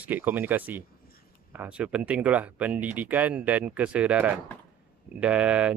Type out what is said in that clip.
Sikit komunikasi. So penting tu lah pendidikan dan kesedaran. Dan